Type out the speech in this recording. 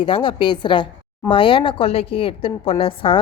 தாங்க பேசுகிறேன். மயான கொள்ளைக்கு எடுத்துன்னு போன.